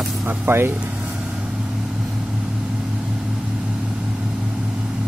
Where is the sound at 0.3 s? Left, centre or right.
Right.